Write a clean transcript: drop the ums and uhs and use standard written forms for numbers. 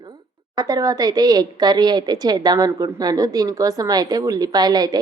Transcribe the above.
ఆ తర్వాత అయితే ఎగ్ కర్రీ అయితే చేద్దాం అనుకుంటున్నాను. దీనికోసం అయితే ఉల్లిపాయలు అయితే